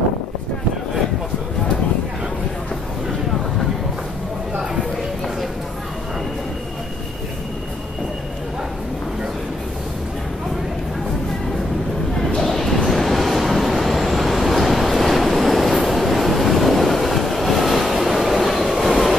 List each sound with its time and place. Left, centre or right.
12.4 s train: centre